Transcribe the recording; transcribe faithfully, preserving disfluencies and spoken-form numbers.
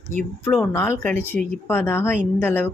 இவ்வளோ நாள் கழித்து இப்போ தாங்க இந்த அளவுக்கு.